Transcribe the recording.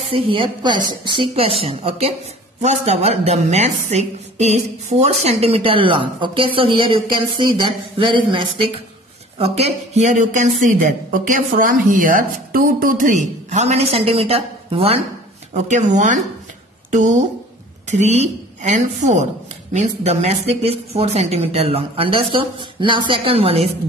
See here question, see question. Okay, first of all, the matchstick is 4 centimeter long. Okay, so here you can see that where is matchstick. Okay, here you can see that. Okay, from here 2 to 3, how many centimeter? 1. Okay, 1, 2, 3 and 4, means the matchstick is 4 centimeter long. Understood? Now second one is